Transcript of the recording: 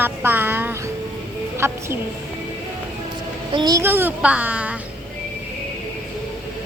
ปลา ทับทิม ตรงนี้ก็คือป่า